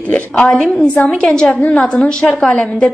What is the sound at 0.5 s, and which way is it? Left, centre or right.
A woman's voice, centre.